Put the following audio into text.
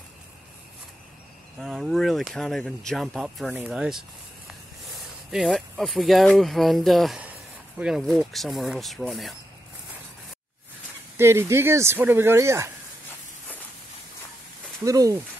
I really can't even jump up for any of those. Anyway, off we go, and we're going to walk somewhere else right now. Dirty diggers, what have we got here? Little